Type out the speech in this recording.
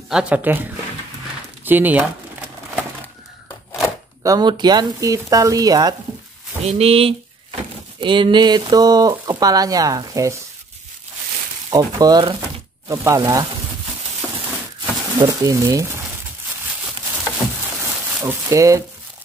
Aja deh sini ya. Kemudian kita lihat ini itu kepalanya guys, cover kepala seperti ini. Oke.